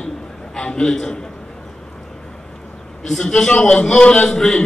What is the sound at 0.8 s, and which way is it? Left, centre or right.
Speech, centre.